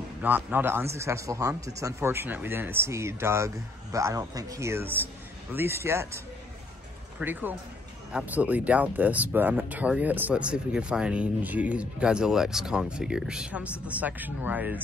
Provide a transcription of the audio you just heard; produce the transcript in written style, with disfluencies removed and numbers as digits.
Not an unsuccessful hunt. It's unfortunate we didn't see Doug, but I don't think he is released yet. Pretty cool. Absolutely doubt this, but I'm at Target, so let's see if we can find any Godzilla X Kong figures. Comes to the section where I